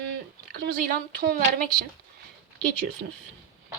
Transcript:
Kırmızıyla ton vermek için geçiyorsunuz.